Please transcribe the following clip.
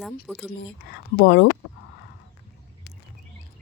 প্রথমে বরফ।